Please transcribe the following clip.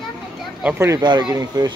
I'm pretty bad at getting fish.